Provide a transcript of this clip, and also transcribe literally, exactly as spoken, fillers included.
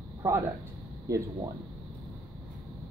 Product is one.